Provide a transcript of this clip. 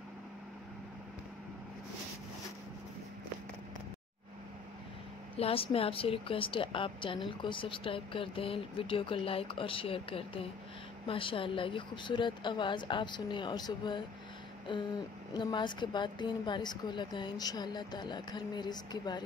Last में आपसे request है, आप चैनल को सब्सक्राइब कर दें, वीडियो को लाइक और शेयर कर दें। माशाअल्लाह ये खूबसूरत आवाज़ आप सुनें और सुबह नमाज के बाद 3 बार इसको लगाएं। इंशाअल्लाह ताला घर में रिज़्क़ की बारिश।